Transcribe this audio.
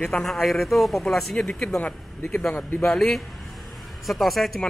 Di tanah air itu populasinya dikit banget, dikit banget. Di Bali setahu saya cuma